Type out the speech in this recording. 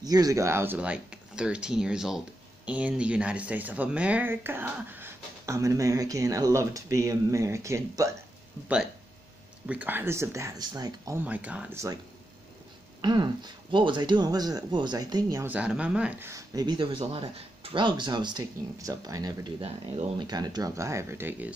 Years ago, I was like 13 years old in the United States of America. I'm an American. I love to be American. But regardless of that, it's like, oh my God, it's like, what was I doing? What was I thinking? I was out of my mind. Maybe there was a lot of drugs I was taking, except I never do that. The only kind of drug I ever take is